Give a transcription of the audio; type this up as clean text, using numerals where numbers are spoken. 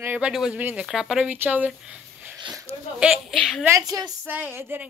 Everybody was beating the crap out of each other. Let's just say it didn't.